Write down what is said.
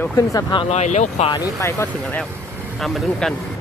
ดี๋ยวขึ้นสะพานลอยเลี้ยวขวานี้ไปก็ถึงแล้ว มาลุ้นกัน